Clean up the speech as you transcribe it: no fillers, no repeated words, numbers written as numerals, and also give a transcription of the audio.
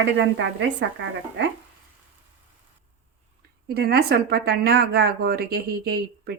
ಬಾಡಿದಂತಾದರೆ ಸಾಕಾಗತ್ತೆ. ಇದನ್ನು ಸ್ವಲ್ಪ ತಣ್ಣಗಾಗೋವರೆಗೆ ಹೀಗೆ ಇಟ್ಬಿಟ್ಟು.